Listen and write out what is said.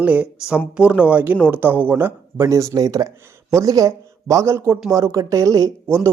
ಸಂಪೂರ್ಣವಾಗಿ ನೋಡ್ತಾ ಹೋಗೋಣ ಬನ್ನಿ ಸ್ನೇಹಿತರೆ. ಮೊದಲಿಗೆ ಬಾಗಲಕೋಟ್ ಮಾರುಕಟ್ಟೆಯಲ್ಲಿ ಒಂದು